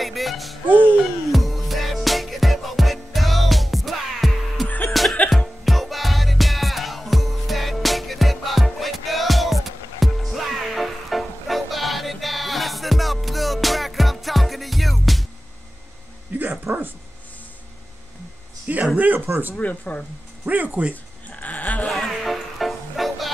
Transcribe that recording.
Bitch. Woo. Who's that peeking in my window? Nobody now. Who's that peeking in my window? Nobody now. Listen up, little cracker, I'm talking to you. You got personal. He got real personal. Real personal. Real quick.